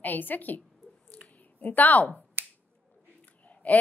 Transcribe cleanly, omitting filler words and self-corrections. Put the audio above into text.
É esse aqui. Então,